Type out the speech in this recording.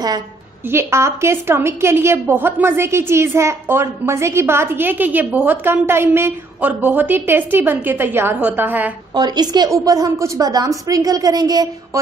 है। ये आपके स्टमक के लिए बहुत मज़े की चीज़ है और मज़े की बात ये कि ये बहुत कम टाइम में और बहुत ही टेस्टी बनके तैयार होता है। और इसके ऊपर हम कुछ बादाम स्प्रिंकल करेंगे और।